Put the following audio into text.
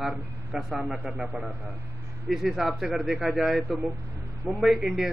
हार का सामना करना पड़ा था। इस हिसाब से अगर देखा जाए तो मुंबई इंडियंस।